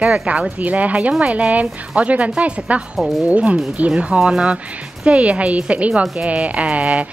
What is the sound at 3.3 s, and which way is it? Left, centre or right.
A woman's voice, right.